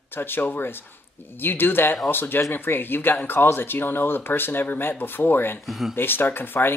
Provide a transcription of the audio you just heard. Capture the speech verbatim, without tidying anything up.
Touch over as you do that also judgment free. You've gotten calls that you don't know the person ever met before, and mm-hmm. they start confiding.